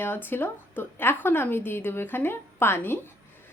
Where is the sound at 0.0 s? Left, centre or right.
Left.